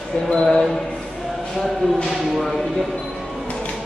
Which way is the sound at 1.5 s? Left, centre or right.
Centre.